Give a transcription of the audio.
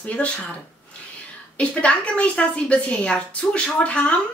Wäre schade. Ich bedanke mich, dass Sie bis hierher zugeschaut haben.